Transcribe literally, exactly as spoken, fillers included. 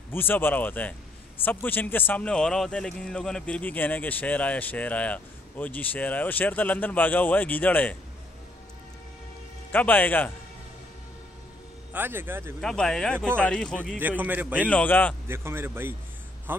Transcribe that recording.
भूसा भरा होता है, सब कुछ इनके सामने हो रहा होता है, लेकिन इन लोगों ने फिर भी कहना है कि शेर आया, शेर आया, ओ जी शेर आया। वो शेर तो लंदन भागा हुआ है, गीदड़ है। कब आएगा? आ जाएगा, आ जाएगा। कब आएगा? कोई तारीख होगी, देखो मेरे भाई, दिन होगा। देखो मेरे भाई, हम।